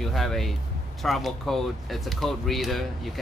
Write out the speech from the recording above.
You have a travel code. It's a code reader. You can